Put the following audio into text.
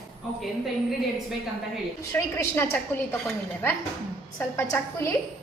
Okay, ಎಂತ ingredients ಬೇಕಂತ ಹೇಳಿ. ಶ್ರೀಕೃಷ್ಣ ಚಕ್ಕುಲಿ ತಗೊಂಡಿದ್ದೇವೆ. ಸ್ವಲ್ಪ ಚಕ್ಕುಲಿ.